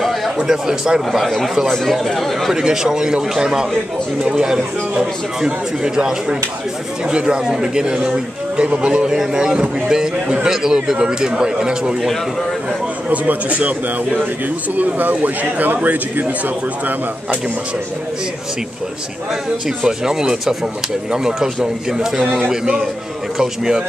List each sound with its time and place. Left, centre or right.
0.0 s speech: centre
0.5 s a man's voice: centre
1.1 s speech: centre
2.5 s a man's voice: centre
13.1 s a man's voice: right
19.8 s a man's voice: centre